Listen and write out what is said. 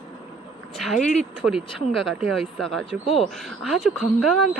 자일리톨이 첨가가 되어 있어 가지고 아주 건강한.